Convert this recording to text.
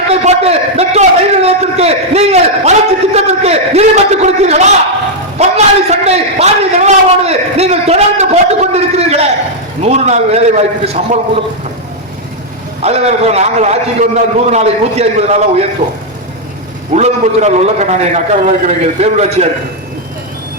போட்டு metro rail நிலையத்திற்கு நீங்கள் வளர்ச்சி திட்டத்திற்கு நிதி பெற்றுக் கொடுத்தீர்களா? பங்காளி சண்டை பாரதிய ஜனதாவோடு நீங்கள் தொடர்ந்து போட்டுக் கொண்டிருக்கிறீர்களே. 100 நாள் வேலை வாய்ப்புக்கு சம்பளம் கூட கொடுக்கல. அது வேற சொல்ற, நாங்கள் ஆட்சிக்கு வந்தால் 100 நாளை 150 நாளா உயர்த்துவோம். உள்ளது போச்சு நாள் உள்ள கண்ணாடி எங்க அக்கா இருக்கிற பேரூராட்சியா இருக்கு.